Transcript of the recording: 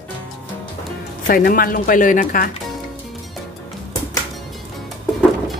ใส่น้ำมันลงไปเลยนะคะ